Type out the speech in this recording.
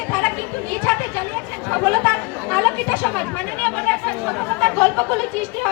তারা কিন্তু নিজ হাতে জ্বালিয়েছেন সফলতার আলোকিত সমাজ। মাননীয় মডারেটর, সফলতার গল্পগুলি সৃষ্টি হয়।